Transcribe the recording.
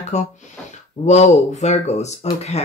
Wow, Virgos. Okay.